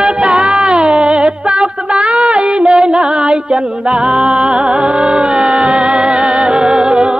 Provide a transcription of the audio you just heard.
តែសោកស្ដាយនៅណាយចិន្តា។